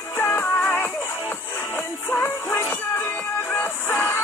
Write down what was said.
Die and take me to the other side.